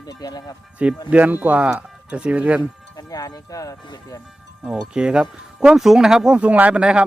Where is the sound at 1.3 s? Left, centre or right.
Right.